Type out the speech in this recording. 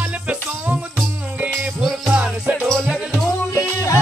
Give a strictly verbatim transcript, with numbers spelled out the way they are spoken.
पे सॉन्ग दूंगी, फुरकान से ढोलक लूंगी।